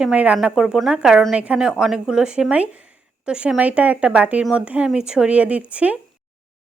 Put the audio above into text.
সেমাই রান্না করব না, কারণ এখানে অনেকগুলো সেমাই। তো সেমাইটা একটা বাটির মধ্যে আমি ছড়িয়ে দিচ্ছি।